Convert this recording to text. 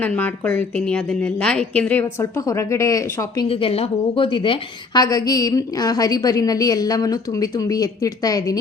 ನಾನು ಮಾಡ್ಕೊಳ್ತೀನಿ ಅದನ್ನೆಲ್ಲ. ಏಕೆಂದರೆ ಇವತ್ತು ಸ್ವಲ್ಪ ಹೊರಗಡೆ ಶಾಪಿಂಗಿಗೆಲ್ಲ ಹೋಗೋದಿದೆ. ಹಾಗಾಗಿ ಹರಿಬರಿನಲ್ಲಿ ಎಲ್ಲವನ್ನು ತುಂಬಿ ತುಂಬಿ ಎತ್ತಿಡ್ತಾ ಇದ್ದೀನಿ.